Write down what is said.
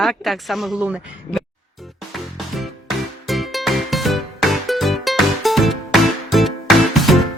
Так, саме головне.